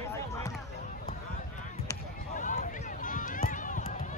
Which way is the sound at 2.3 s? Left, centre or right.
Left.